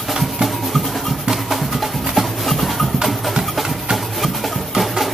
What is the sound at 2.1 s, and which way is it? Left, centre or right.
Clip-clop, centre.